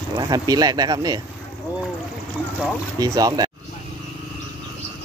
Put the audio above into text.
แล้วคันปีแรกได้ครับนี่ โอ้ ปีสอง ปีสองได้